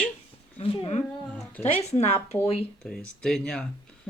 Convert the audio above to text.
To jest napój. To jest dynia.